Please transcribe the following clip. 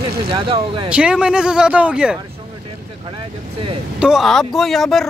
से ज़्यादा हो गए। 6 महीने से ज़्यादा हो गया है। बारिशों के टाइम से खड़ा है जब से। तो आपको यहाँ पर।